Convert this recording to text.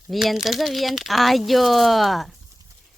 વિયન તો જો, વિયન આયો.